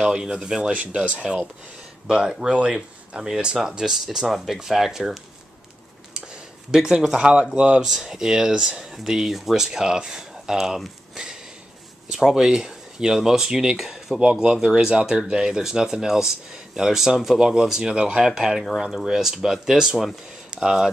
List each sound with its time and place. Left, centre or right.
0.0 s speech: centre
3.3 s speech: centre
6.1 s a sound: centre
7.2 s speech: centre
7.9 s speech: centre
12.1 s speech: centre